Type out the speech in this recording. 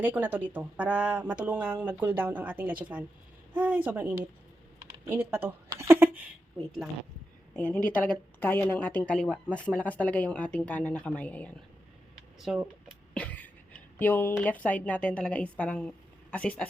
Lagay ko na to dito para matulungang mag-cool down ang ating leche flan. Ay, sobrang init. Init pa to. Wait lang. Ayan, hindi talaga kaya ng ating kaliwa. Mas malakas talaga yung ating kanan na kamay. Ayan. So, yung left side natin talaga is parang assist.